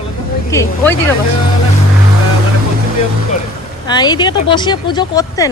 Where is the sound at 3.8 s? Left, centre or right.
Centre.